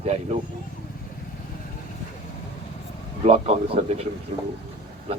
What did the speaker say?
ఉపాధ్యాయులు, బ్లాక్ కాంగ్రెస్ అధ్యక్షులు మిత్రులు.